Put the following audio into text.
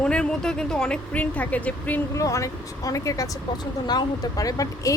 মনের মধ্যেও কিন্তু অনেক প্রিন্ট থাকে, যে প্রিন্টগুলো অনেকের কাছে পছন্দ নাও হতে পারে, বাট এই